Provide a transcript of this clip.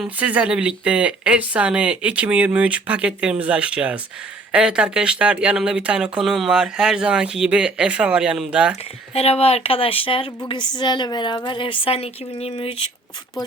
Sizlerle birlikte efsane 2023 paketlerimizi açacağız. Evet arkadaşlar, yanımda bir tane konuğum var. Her zamanki gibi Efe var yanımda. Merhaba arkadaşlar. Bugün sizlerle beraber Efsane 2023 futbol